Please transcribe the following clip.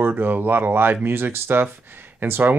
A lot of live music stuff. And so I